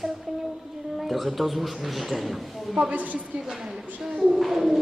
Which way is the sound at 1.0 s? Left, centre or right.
Centre.